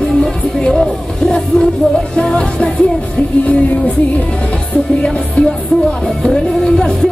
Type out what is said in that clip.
Мультикреол, размыл твой шалаш надежды и иллюзии, с упрямостью осла под проливным дождем.